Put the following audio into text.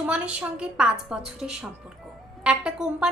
সুমনের সঙ্গে 5 বছরের সম্পর্ক। একটা কোম্পানি।